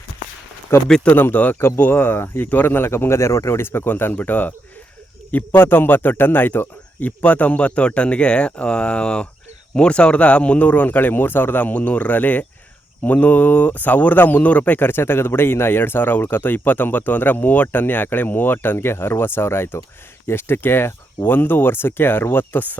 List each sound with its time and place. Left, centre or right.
0.7 s speech: left
1.0 s a man's voice: left
7.2 s a man's voice: left